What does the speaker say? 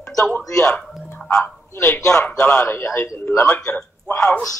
Inta u diyaar ah inay garab galaan ay ahayd lama garab. Waxaa u.